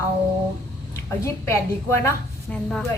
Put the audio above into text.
เอา 28 ดีกว่าเนาะ แม่นบ่ เพื่อ